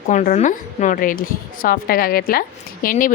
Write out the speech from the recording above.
ಹಾಕ್ಕೊಂಡ್ರು ನೋಡಿರಿ, ಇಲ್ಲಿ ಸಾಫ್ಟಾಗಿ ಆಗೈತ್ಲ ಎಣ್ಣೆ.